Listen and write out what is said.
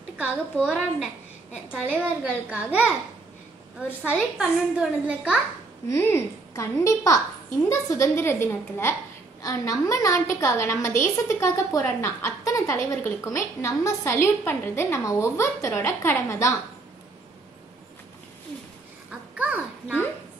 நாட்டுக்காக போராடின தலைவர்களுக்காக ஒரு சல்யூட் பண்ணணும்னு தோணுதுலக்கா? கண்டிப்பா. இந்த சுதந்திர தினத்துல நம்ம நாட்டுக்காக, நம்ம தேசத்துக்காக போராடின அத்தனை தலைவர்களுக்குமே நம்ம சல்யூட் பண்றது நம்ம ஒவ்வொருத்தரோட கடமை தான். அக்கா, நான்